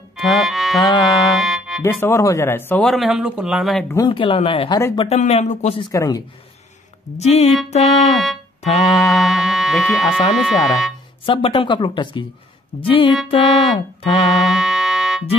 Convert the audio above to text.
था, था, बेसवर हो जा रहा है। सवर में हम लोग को लाना है, ढूंढ के लाना है, हर एक बटन में हम लोग कोशिश करेंगे। जीता था, देखिए आसानी से आ रहा है। सब बटन को आप लोग टच कीजिए। जीता था।